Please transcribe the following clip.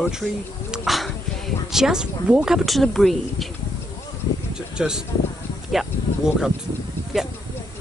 Poetry? Just walk up to the bridge. Just walk up. Yep.